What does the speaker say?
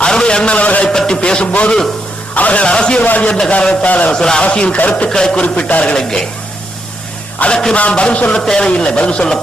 அருமை அண்ணன் அவர்களை பற்றி பேசும்போது அவர்கள் அரசியல்வாதி என்ற காரணத்தால் சில அரசியல் கருத்துக்களை குறிப்பிட்டார்கள். எங்கே அதற்கு நாம் பதில் சொல்ல தேவையில்லை, பதில் சொல்ல.